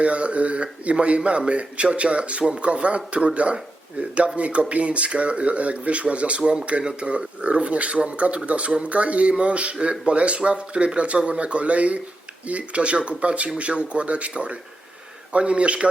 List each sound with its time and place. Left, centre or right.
0.0 s speech: right